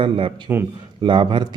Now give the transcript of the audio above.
लाभ घेऊन लाभार्थी.